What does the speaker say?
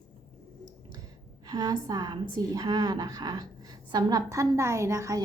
5345 นะคะสำหรับท่านใดนะคะ